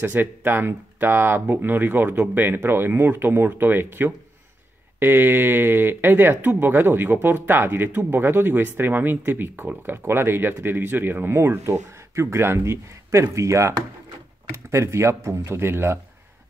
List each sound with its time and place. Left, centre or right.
0.0 s speech: right